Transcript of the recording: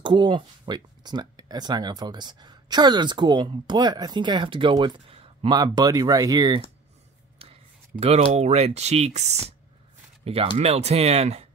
Cool. Wait, it's not gonna focus. Charizard's cool, but I think I have to go with my buddy right here. Good old Red Cheeks. We got Meltan.